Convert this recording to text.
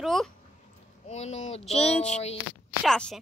1, 5, 2, 6.